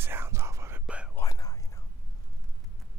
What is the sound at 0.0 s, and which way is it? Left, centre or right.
Whispering, right.